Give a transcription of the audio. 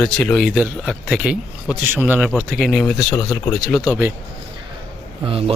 করেছিল ঈদের আগ থেকেই, 25 রমজানের পর থেকেই নিয়মিত চলাচল করেছিল। তবে।